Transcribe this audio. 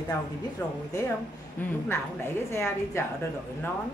Đầu thì biết rồi, thế không? Ừ. Lúc nào cũng đẩy cái xe đi chợ rồi đội nón.